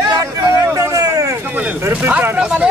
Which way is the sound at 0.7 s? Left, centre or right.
Right.